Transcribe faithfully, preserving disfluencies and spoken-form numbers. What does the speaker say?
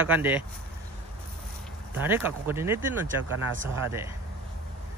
あかんで。誰かここで寝てんのちゃうかな、ソファーで。